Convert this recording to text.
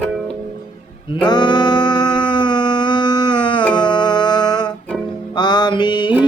না, আমি।